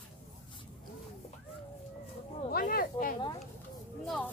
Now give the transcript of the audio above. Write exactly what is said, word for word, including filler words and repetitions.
One has egg. No.